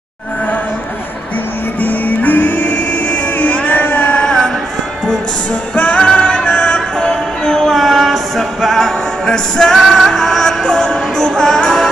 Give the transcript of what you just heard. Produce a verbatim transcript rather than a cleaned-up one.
Didili na lang, pugson pa na kong muasa para sa atong duha.